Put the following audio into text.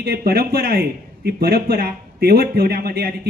काही परंपरा आहे ती परंपरा तेवत ठेवण्यामध्ये आणि ती.